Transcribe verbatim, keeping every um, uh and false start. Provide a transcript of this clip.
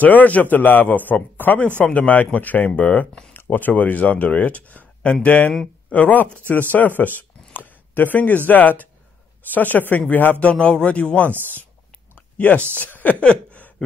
Surge of the lava from coming from the magma chamber, whatever is under it, and then erupt to the surface. The thing is that such a thing we have done already once. Yes.